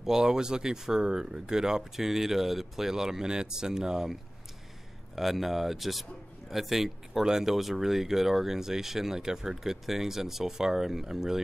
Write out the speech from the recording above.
Well, I was looking for a good opportunity to play a lot of minutes and just I think Orlando is a really good organization. Like, I've heard good things, and so far I'm really